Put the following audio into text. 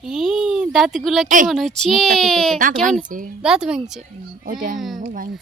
এই দাঁতগুলো কেমন হচ্ছে? দাঁত কেমন ভাঙছে। দাঁত ভাঙছে। ওইটা ভাঙছে।